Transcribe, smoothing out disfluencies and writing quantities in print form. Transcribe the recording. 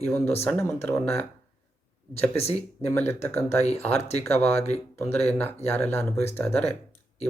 ಈ ಒಂದು ಸಣ್ಣ ಮಂತ್ರವನ್ನು ಜಪಿಸಿ ನಿಮ್ಮಲ್ಲಿರ್ತಕ್ಕಂಥ ಈ ಆರ್ಥಿಕವಾಗಿ ತೊಂದರೆಯನ್ನು ಯಾರೆಲ್ಲ ಅನುಭವಿಸ್ತಾ ಇದ್ದಾರೆ, ಈ.